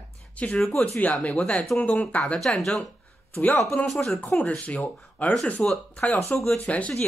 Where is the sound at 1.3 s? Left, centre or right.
Centre.